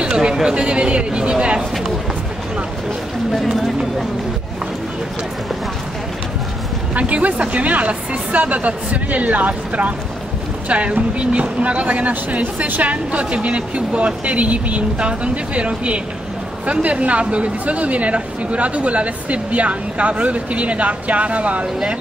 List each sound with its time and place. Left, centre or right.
0.0 s speech: centre
3.3 s speech: centre
7.0 s speech: right